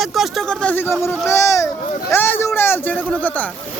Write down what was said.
কষ্ট করতেছি গো মুরব্বী, এই যে উড়ে আছে, এটা কোনো কথা।